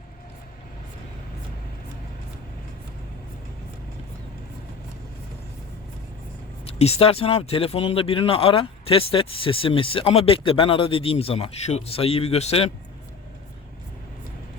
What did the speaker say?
İstersen abi telefonunda birini ara, test et sesi mesi ama bekle ben ara dediğim zaman. Şu sayıyı bir göstereyim.